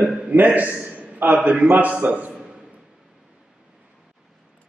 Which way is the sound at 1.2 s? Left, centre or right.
Right.